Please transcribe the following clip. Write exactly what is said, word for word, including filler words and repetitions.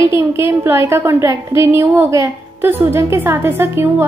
Team के employ का contract renew हो गया है, तो सूजन के साथ ऐसा क्यों हुआ?